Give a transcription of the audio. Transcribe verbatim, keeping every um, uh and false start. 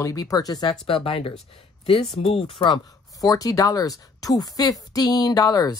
Only be purchased at Spellbinders. This moved from forty dollars to fifteen dollars.